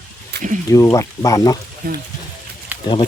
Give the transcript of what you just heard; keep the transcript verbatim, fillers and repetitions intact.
อยู่วัดบ้านเนาะ เดี๋ยวไป